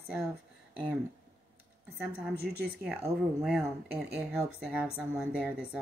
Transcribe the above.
Myself, and sometimes you just get overwhelmed, and it helps to have someone there that's